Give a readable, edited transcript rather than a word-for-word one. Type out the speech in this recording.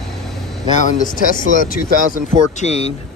Now in this Tesla 2014,